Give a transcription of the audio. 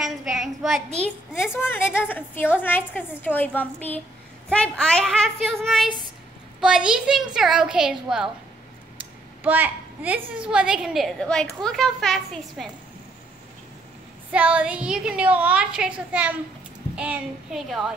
Bearings, but this one, it doesn't feel as nice because it's really bumpy. The type I have feels nice, but these things are okay as well. But this is what they can do. Like, look how fast they spin. So you can do a lot of tricks with them, and here you go.